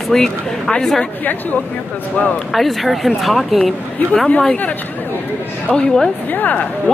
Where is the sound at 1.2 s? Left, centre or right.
Left.